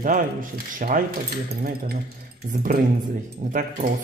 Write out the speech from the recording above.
Ще чай поп'є, понимаете, она з бринзой. Не так просто.